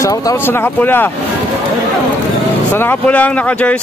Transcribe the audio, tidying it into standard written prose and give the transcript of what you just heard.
Shout out sa nakapula. Sa nakapulang naka-jersey.